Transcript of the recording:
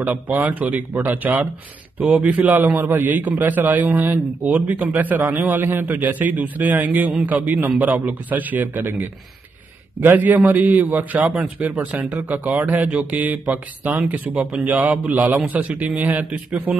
1/5 और 1/4। तो अभी फिलहाल हमारे पास यही कंप्रेसर आए हुए हैं, और भी कंप्रेसर आने वाले हैं, तो जैसे ही दूसरे आएंगे उनका भी नंबर आप लोग के साथ शेयर करेंगे। गाइस ये हमारी workshop and spare part centre का कार्ड है जो कि पाकिस्तान के सूबा पंजाब लाला मूसा सिटी में है। तो इस पे फोन।